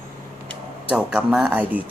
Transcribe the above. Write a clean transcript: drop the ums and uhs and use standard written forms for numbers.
เจ้ากลับมาอ้ายดี